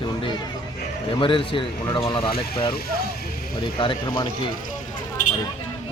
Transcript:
ఉండి ఎమర్జెన్సీ ఉండడం వల్ల రాలేకపోయారు. మరి ఈ కార్యక్రమానికి మరి.